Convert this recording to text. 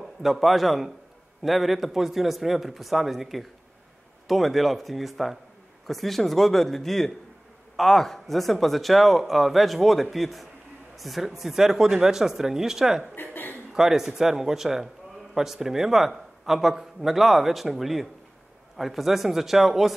Da opažam neverjetno pozitivne spremembe pri posameznikih. To me dela optimista. Ko slišim zgodbe od ljudi, ah, zdaj sem pa začel več vode piti, sicer hodim več na stranišče, kar je sicer mogoče pač sprememba, ampak me glava več ne boli. Ali pa zdaj sem začel 8